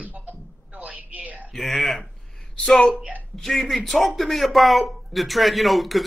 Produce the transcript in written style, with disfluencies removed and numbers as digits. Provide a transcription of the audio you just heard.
Yeah. Yeah. So, GB, talk to me about the trend, you know, because